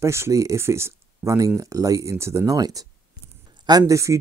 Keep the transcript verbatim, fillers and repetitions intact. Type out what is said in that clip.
Especially if it's running late into the night. And if you